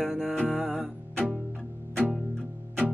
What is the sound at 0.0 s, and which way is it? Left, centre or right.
Music, centre.